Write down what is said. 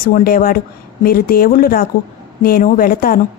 ఉండేవాడు. మీరు దేవుళ్ళు నాకు, నేను వెళతాను.